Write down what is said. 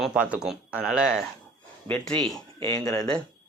பார்த்துக்கும். அதனால் வெற்றிங்கிறது.